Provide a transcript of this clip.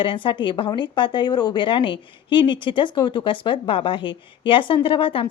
शेतकऱ्यांसाठी भावनिक पातळीवर उभे राहणे ही निश्चितच कौतुकास्पद बाब आहे. या संदर्भात.